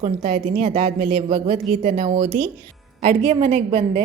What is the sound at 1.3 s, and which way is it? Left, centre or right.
A woman's voice, centre.